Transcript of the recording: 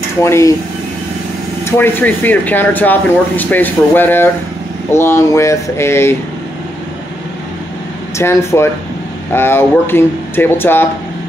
23 feet of countertop and working space for wet out, along with a 10-foot working tabletop.